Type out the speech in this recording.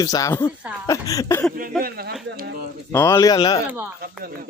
13 เลื่อนนะครับเลื่อนนะ อ๋อเลื่อนแล้ว บอก ครับเลื่อนแล้ว